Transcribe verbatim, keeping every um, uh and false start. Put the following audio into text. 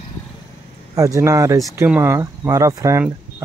આજના રેસ્ક્યુમાં મારા ફ્રેન્ડ.